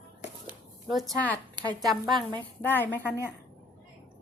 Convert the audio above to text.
รสชาติใครจำบ้างไหมได้ไหมคะเนี่ย